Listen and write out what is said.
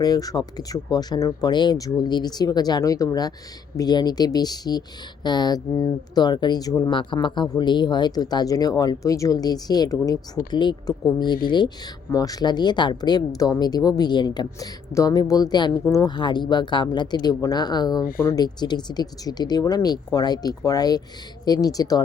সব কিছু কষানোর পরে ঝোল দিয়ে দিচ্ছি। জানোই তোমরা বিরিয়ানিতে বেশি তরকারি ঝোল মাখা মাখা হলেই হয়, তো তার জন্য অল্পই ঝোল দিয়েছি। এটুকুনি ফুটলে একটু কমিয়ে দিলেই মশলা দিয়ে তারপরে দমে দেবো বিরিয়ানিটা। দমে বলতে আমি কোনো হাঁড়ি বা গামলাতে দেবো না, কোনো ডেকচি টেকচিতে কিছুতে দেবো না, আমি কড়াইতেই, কড়াইয়ের নিচে।